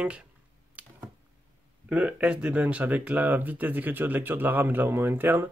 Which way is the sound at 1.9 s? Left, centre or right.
Right.